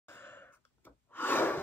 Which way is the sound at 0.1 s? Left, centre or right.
Left.